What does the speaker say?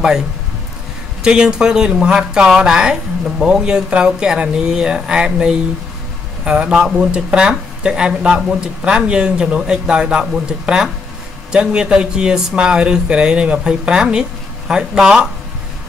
3។ ចឹងយើងធ្វើដោយលំហាត់កដែរ។ ដំបូងយើងត្រូវគណនា f នៃដក 4.5។ ចឹង f ដក 4.5 យើងចំនួន x ដោយដក 4.5 ចឹងវាទៅជាស្មើឲ្យឫសការ៉េនៃ25នេះ ហើយដក